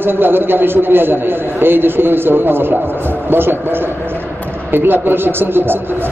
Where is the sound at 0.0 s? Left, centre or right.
Right.